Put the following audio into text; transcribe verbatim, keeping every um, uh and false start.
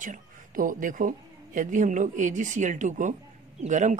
चलो तो देखो, यदि हम लोग A G C L two को गर्म।